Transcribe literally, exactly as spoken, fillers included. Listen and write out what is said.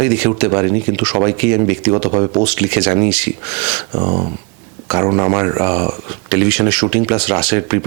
দেখে উঠতে পারিনি, কিন্তু সবাইকেই আমি ব্যক্তিগতভাবে পোস্ট লিখে জানিয়েছি, কারণ আমার টেলিভিশনের শুটিং প্লাস রাসের প্রি।